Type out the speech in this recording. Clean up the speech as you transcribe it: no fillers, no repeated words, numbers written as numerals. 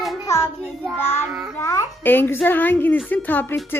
Tableti daha güzel. En güzel hanginizin tableti?